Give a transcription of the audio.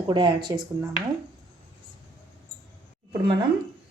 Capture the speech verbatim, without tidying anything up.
కూడా యాడ్ చేసుకుందాము. ఇప్పుడు మనం.